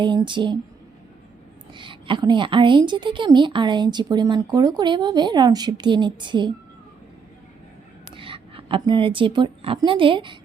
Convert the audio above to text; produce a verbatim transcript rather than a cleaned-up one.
ইঞ্চি। এখন এই আড়াই ইঞ্চি থেকে আমি আড়াই ইঞ্চি পরিমাণ করে করে এভাবে রাউন্ড শেপ দিয়ে নিচ্ছি। আপনারা যে আপনাদের।